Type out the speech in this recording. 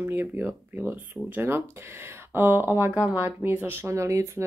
Nije bilo suđeno. Ova gama mi je izašla na licu.